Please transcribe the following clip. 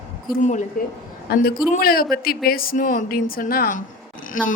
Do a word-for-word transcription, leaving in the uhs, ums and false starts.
குறுமிளகு. அந்த குறுமிளகை பற்றி பேசணும் அப்படின்னு சொன்னால் நம்ம.